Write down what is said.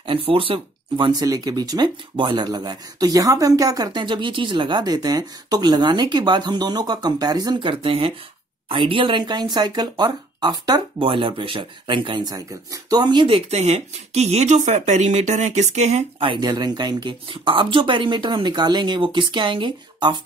And 4 से 1 से लेके बीच में बॉयलर लगा है। तो यहां पे हम क्या करते हैं, जब ये चीज लगा देते हैं तो लगाने के बाद हम दोनों का कंपैरिजन करते हैं, ideal Rankine cycle और after boiler pressure Rankine cycle. तो हम ये देखते हैं कि ये जो पैरामीटर है किसके हैं, आइडियल रैंकाइन के। अब जो पैरामीटर हम निकालेंगे वो किसके आएंगे, आफ्टर।